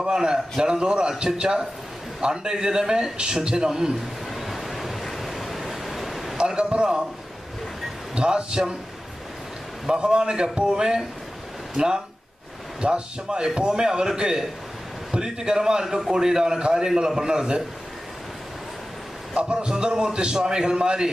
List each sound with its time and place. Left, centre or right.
0.0 s a man's voice: centre
4.3 s a sound: centre
5.0 s waves: centre
6.3 s a man's voice: right
8.1 s a man's voice: right
9.8 s a man's voice: centre
19.3 s a man's voice: right
20.1 s a man's voice: right